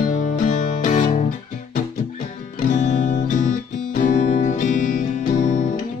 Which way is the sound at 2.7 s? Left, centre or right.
Left.